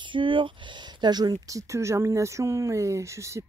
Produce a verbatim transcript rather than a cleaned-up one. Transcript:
Sûr. Là, je vois une petite germination, mais je sais.